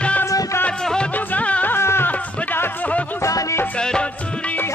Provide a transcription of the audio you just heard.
مذاق ہو جو گا، مذاق ہو جو گا نی گھروں تری۔